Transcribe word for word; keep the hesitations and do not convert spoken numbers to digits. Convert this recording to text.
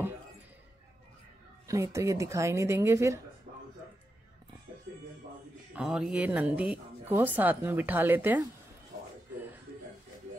नहीं तो ये दिखाई नहीं देंगे फिर। और ये नंदी को साथ में बिठा लेते हैं।